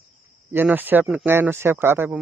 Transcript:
Iano save nikenga, iano save ka·ataibo.